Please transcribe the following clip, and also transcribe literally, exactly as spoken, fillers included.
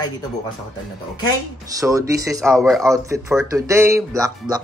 Dito bukas sa hotel na to, okay? So, this is our outfit for today. Black, black.